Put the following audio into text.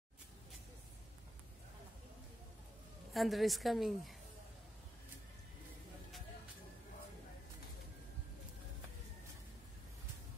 Andre is coming.